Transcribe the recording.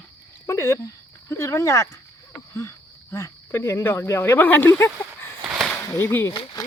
มันอืด มันอืดมันอยาก เพิ่นเห็นดอกเดียวเด้บางอัน ไอ้พี่